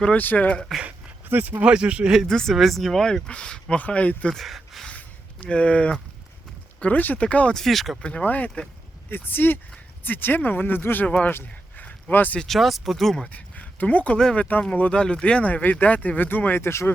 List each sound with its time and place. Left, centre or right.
0.2 s speech: left
1.3 s speech: right
1.6 s speech: centre
2.2 s speech: centre; by 4.3 s left
4.3 s speech: centre
4.9 s a sound: left
6.7 s speech: left
7.5 s speech: centre
8.2 s speech: left
11.8 s a sound: left
12.4 s speech: centre
13.2 s speech: left
16.6 s speech: left